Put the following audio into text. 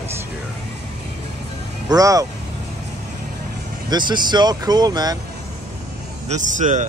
Here. Bro, this is so cool, man. This.